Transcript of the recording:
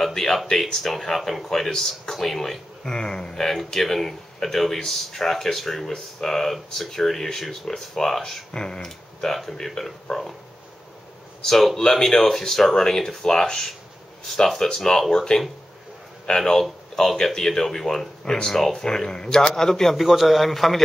The updates don't happen quite as cleanly. And given Adobe's track history with security issues with Flash, that can be a bit of a problem. So let me know if you start running into Flash stuff that's not working, and I'll get the Adobe one installed for you. Yeah, Adobe, because I'm familiar.